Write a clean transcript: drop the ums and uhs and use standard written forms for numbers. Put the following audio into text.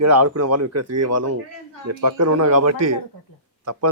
ఇక్కడ ఆడుకునే వాళ్ళు, ఇక్కడ తిరిగే వాళ్ళం. నేను పక్కన ఉన్నా కాబట్టి తప్ప.